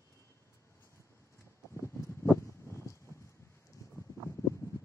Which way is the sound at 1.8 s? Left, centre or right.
Left.